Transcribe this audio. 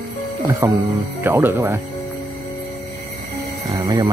Nó không trổ được các bạn. Mấy cái.